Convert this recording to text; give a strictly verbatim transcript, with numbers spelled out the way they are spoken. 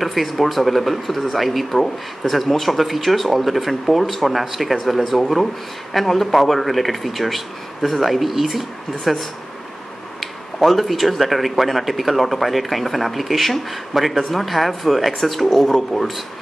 Interface boards available. So this is I V Pro. This has most of the features, all the different ports for Navstick as well as OVRO, and all the power related features. This is I V Easy. This has all the features that are required in a typical autopilot kind of an application, but it does not have uh, access to OVRO ports.